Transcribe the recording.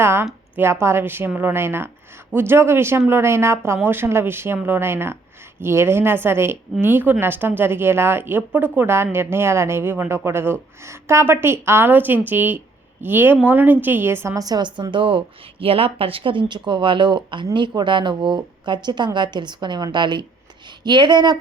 వ్యాపార విషయంలోనైనా, ఉద్యోగ విషయంలోనైనా, ప్రమోషన్ల విషయంలోనైనా ఏదైనా సరే నీకు నష్టం జరిగేలా ఎప్పుడు కూడా నిర్ణయాలు అనేవి ఉండకూడదు. కాబట్టి ఆలోచించి ఏ మూల నుంచి ఏ సమస్య వస్తుందో, ఎలా పరిష్కరించుకోవాలో అన్నీ కూడా నువ్వు ఖచ్చితంగా తెలుసుకొని ఉండాలి. ఏదైనా.